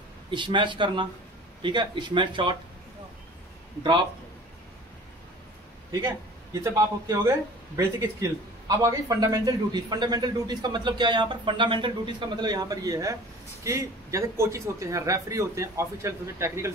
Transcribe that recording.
Smash करना, ठीक है, smash shot, drop, ठीक है, ये सब आप आपके हो गए बेसिक स्किल। अब आ गई fundamental duties. Fundamental duties का मतलब क्या है यहाँ पर? फंडामेंटल ड्यूटीज का मतलब यहाँ पर ये है कि जैसे कोचेस होते हैं, रेफरी होते हैं, ऑफिशियल होते हैं, टेक्निकल।